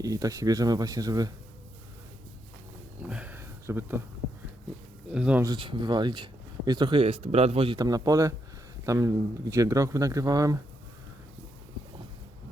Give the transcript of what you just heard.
I tak się bierzemy właśnie, żeby to zdążyć wywalić. Więc trochę jest. Brat wozi tam na pole, tam gdzie groch nagrywałem.